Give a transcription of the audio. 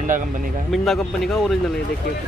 Minda company का। Minda company का original है, देखिए।